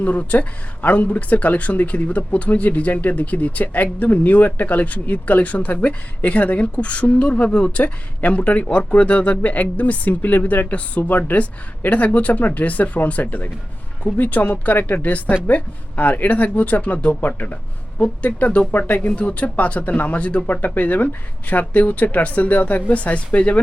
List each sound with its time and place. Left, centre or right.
0.0 s speech: left